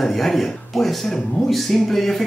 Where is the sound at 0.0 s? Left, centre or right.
Centre.